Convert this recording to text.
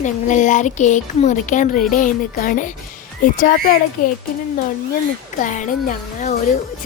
ഞങ്ങളെല്ലാവരും കേക്ക് മുറിക്കാൻ റെഡി ആയി നിൽക്കുകയാണ്. ഇച്ചാപ്പ അവിടെ കേക്കിന് നുണഞ്ഞ് നിൽക്കുകയാണ്. ഞങ്ങൾ ഒരു